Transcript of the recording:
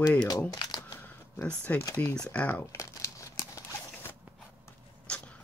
Well. Let's take these out.